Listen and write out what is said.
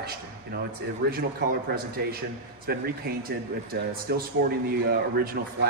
You know, it's original color presentation. It's been repainted, but still sporting the original flat.